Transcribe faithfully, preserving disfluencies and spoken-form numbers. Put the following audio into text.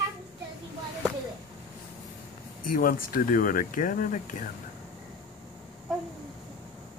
Does he want to do it? He wants to do it again and again.